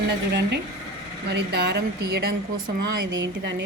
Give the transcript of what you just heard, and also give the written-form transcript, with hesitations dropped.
చూడండి, మరి దారం తీయడం కోసమా ఇది ఏంటిది అనేది.